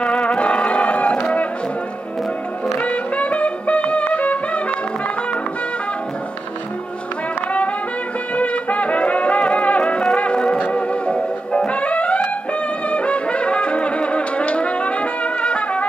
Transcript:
(no speech)